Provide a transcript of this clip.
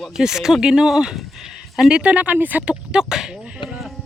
Diyos ko, Ginoo. Andito na kami sa tuktok.